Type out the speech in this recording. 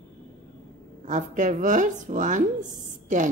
Afterwards 1 stand.